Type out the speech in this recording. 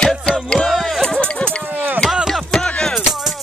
Get some wood! Motherfuckers!